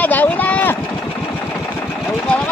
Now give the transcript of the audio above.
Dawi na. Dawi na.